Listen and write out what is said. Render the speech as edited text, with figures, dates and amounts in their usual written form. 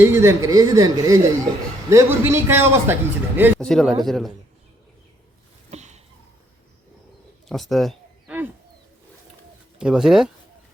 এই যে দেন করে, এই যে দেন করে, এই যে লেবুর বিনি খায় অবস্থা কি দেন। এই সিরিয়াল এটা সিরিয়াল আস্তে এবার সিরে।